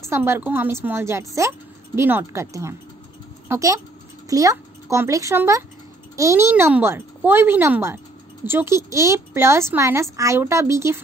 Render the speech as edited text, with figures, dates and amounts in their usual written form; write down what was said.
Number को हम small Z से डिनोट करते हैं। Okay, clear. Complex number, any number, कोई भी नंबर जो कि a plus minus iota b के।